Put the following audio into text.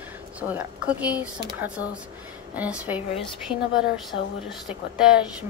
So we got cookies, some pretzels, and his favorite is peanut butter, so we'll just stick with that.